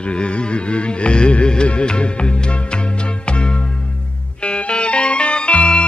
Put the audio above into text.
흐르네.